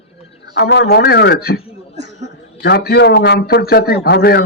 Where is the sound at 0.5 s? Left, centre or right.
Left.